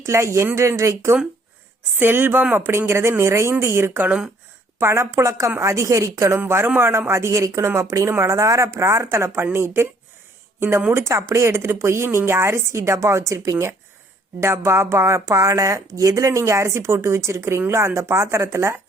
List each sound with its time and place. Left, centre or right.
0.0 s speech: right
2.0 s a woman's voice: right
6.7 s a woman's voice: right